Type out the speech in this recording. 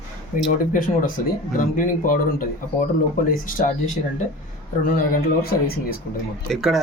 మీ notification కూడా వస్తుంది. Drum cleaning powder ఉంటుంది. ఆ పౌడర్ లోపల వేసి స్టార్ట్ చేసారంటే 2.5 గంటల వరకు సర్వీసింగ్ చేసుకుంటుంది మొత్తం. ఎక్కడ?